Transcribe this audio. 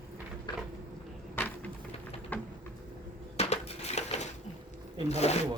เต็มคาราเบล